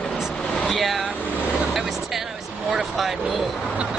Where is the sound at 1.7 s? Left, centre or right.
Centre.